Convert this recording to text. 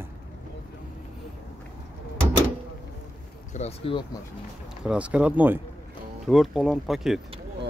Kraska yo'q mashina. Kraska родной. 4 balon paket.